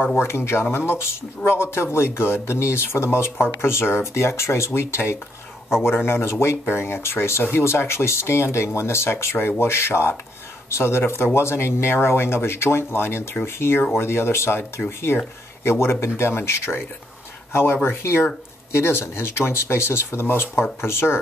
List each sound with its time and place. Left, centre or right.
0.0 s speech: left